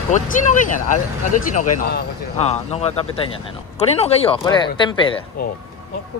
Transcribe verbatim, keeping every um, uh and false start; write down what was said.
こっちのがいいんじゃない？あ、どっちのがいいの？あ、こっちの。あ、のが食べたいんじゃないの？これのがいいよ。これ、テンペで。うん。あ、こ